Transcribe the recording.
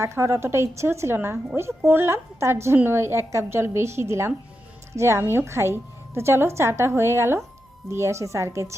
খাওয়ার অতটা ইচ্ছেও ছিল না, ওই যে করলাম তার জন্য এক কাপ জল বেশি দিলাম যে আমিও খাই। তো চলো চাটা হয়ে গেল, দিয়ে আসি স্যারকে।